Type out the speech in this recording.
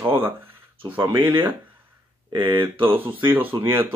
Joda, su familia, todos sus hijos, sus nietos.